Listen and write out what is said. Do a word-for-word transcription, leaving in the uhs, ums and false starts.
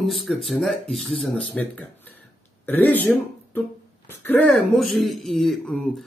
Ниска цена излиза на сметка. Режем, то в края може и